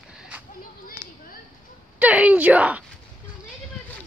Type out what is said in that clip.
Danger!